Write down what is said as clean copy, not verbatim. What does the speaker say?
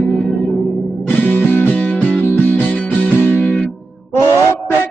O